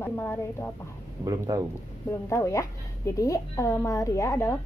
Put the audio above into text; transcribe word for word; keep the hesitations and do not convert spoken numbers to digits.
Malaria itu apa? Belum tahu, Bu. Belum tahu ya. Jadi e, malaria adalah